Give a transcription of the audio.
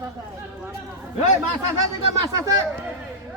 এই মাছ আছে, মাছ আছে।